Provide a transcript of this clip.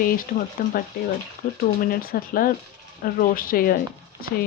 Paste మొత్తం పట్టే వరకు 2 మినిట్స్ అట్లా రోస్ట్ చేయాలి.